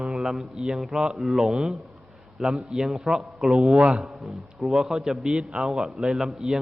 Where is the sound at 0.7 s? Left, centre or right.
Centre.